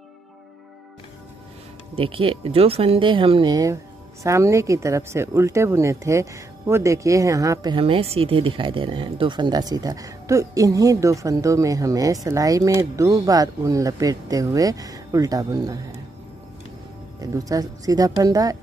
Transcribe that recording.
देखिए जो फंदे हमने सामने की तरफ से उल्टे बुने थे वो देखिए यहाँ पे हमें सीधे दिखाई दे रहे हैं, दो फंदा सीधा। तो इन्हीं दो फंदों में हमें सिलाई में दो बार ऊन लपेटते हुए उल्टा बुनना है। दूसरा सीधा फंदा।